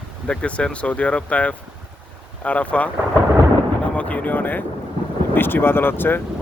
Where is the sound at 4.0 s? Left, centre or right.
Left.